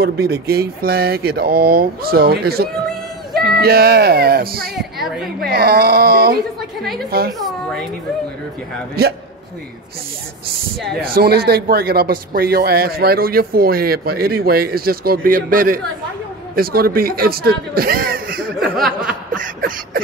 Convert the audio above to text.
To be the gay flag and all. So it's really? Yes. Spray it everywhere. He's just like, can I just spray me with glitter if you have it? Yeah. Please. Yes. Yeah. As soon as they break it, I'm gonna spray your ass right on your forehead. But anyway, it's just gonna be a minute. Like, it's gonna be, it's the.